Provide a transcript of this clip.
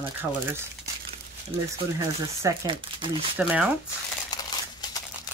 Of colors. And this one has a second least amount.